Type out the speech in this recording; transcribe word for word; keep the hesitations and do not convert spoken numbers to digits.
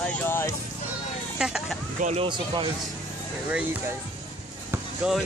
Hi guys. Got a little surprise. Where are you guys? Go.